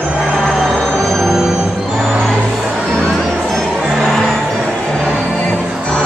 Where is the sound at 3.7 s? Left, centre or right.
Centre.